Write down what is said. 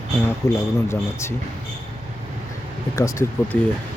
আমি আকুল আবেদন জানাচ্ছি এই কাজটির প্রতি।